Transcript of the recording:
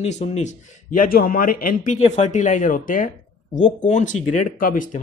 19-19 या जो हमारे NPK fertiliser होते हैं वो कौन सी ग्रेड कब इस्तेमाल।